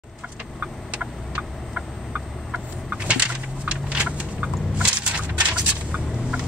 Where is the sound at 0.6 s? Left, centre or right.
Right.